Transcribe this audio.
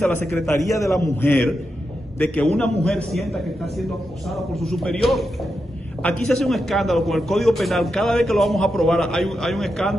La Secretaría de la Mujer de que una mujer sienta que está siendo acosada por su superior. Aquí se hace un escándalo con el Código Penal. Cada vez que lo vamos a aprobar hay un escándalo.